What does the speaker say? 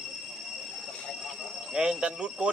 ថ្ងៃតែលូតកូន។